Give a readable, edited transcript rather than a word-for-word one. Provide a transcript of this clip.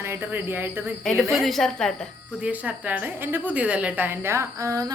ആയിട്ട് റെഡി ആയിട്ട് നിൽക്കുകയാണ്. എന്റെ പുതിയ ഷർട്ടാട്ടെ. പുതിയ ഷർട്ടാണ്. എന്റെ പുതിയതല്ല കേട്ടോ, എന്റെ.